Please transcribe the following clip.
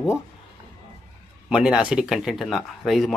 ಮಣ್ಣಿನ acidic ಕಂಟೆಂಟನ್ನು rice.